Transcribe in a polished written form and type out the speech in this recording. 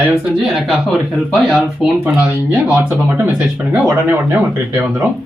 தயவு செஞ்சு எனக்காக ஒரு ஹெல்ப்பாக யாரும் ஃபோன் பண்ணாதீங்க. வாட்ஸ்அப்பில் மட்டும் மெசேஜ் பண்ணுங்க. உடனே உடனே உங்களுக்கு ரிப்ளை வந்துடும்.